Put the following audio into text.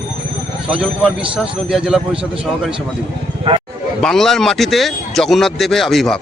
সজল কুমার বিশ্বাস, নদিয়া জেলা পরিষদের সহকারী সভাধিপতি। বাংলার মাটিতে জগন্নাথ দেবের আবির্ভাব।